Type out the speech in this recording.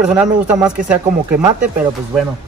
Personal me gusta más que sea como que mate, pero pues bueno.